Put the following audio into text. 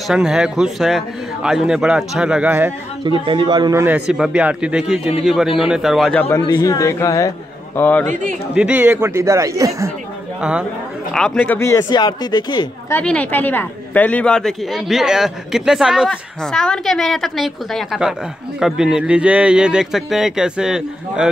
प्रसन्न है, खुश है। आज उन्हें बड़ा अच्छा लगा है क्योंकि पहली बार उन्होंने ऐसी भव्य आरती देखी। जिंदगी भर इन्होंने दरवाज़ा बंद ही देखा है। और दीदी एक मिनट इधर आइए। हाँ, आपने कभी ऐसी आरती देखी? कभी नहीं, पहली बार। पहली बार देखी। कितने सालों? सावन के महीने तक नहीं खुलता यहाँ का। कभी नहीं। लीजिए, ये देख सकते हैं कैसे।